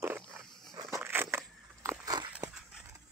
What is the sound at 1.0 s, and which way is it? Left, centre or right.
Crushing, right.